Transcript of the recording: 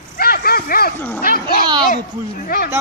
Bravo, pui.